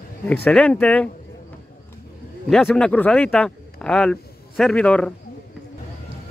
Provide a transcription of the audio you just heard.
Excelente. Le hace una cruzadita al servidor.